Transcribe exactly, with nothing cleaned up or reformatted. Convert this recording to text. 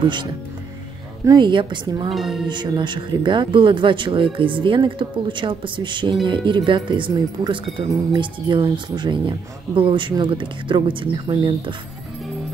Обычно. Ну и я поснимала еще наших ребят. Было два человека из Вены, кто получал посвящение, и ребята из Маяпура, с которыми мы вместе делаем служение. Было очень много таких трогательных моментов.